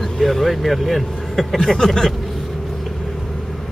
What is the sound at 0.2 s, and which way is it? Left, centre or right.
Speech, centre.